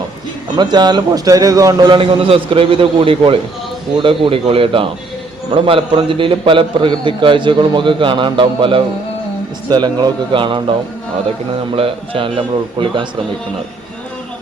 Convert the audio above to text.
നമ്മളെ ചാനൽ ഫസ്റ്റായിട്ട് കണ്ടോലാണെങ്കിൽ ഒന്ന് സബ്സ്ക്രൈബ് ചെയ്ത് കൂടിക്കോളി, കൂടെ കൂടിക്കോളി കേട്ടോ. നമ്മുടെ മലപ്പുറം ജില്ലയിൽ പല പ്രകൃതി കാഴ്ചകളുമൊക്കെ കാണാനുണ്ടാവും, പല സ്ഥലങ്ങളൊക്കെ കാണാനുണ്ടാവും. അതൊക്കെയാണ് നമ്മളെ ചാനൽ നമ്മൾ ഉൾക്കൊള്ളിക്കാൻ ശ്രമിക്കുന്നത്.